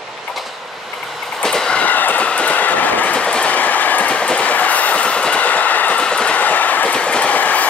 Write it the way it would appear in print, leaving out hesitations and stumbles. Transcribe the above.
(no speech)